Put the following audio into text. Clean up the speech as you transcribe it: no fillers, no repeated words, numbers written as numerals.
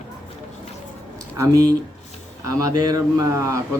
আমি আমাদের।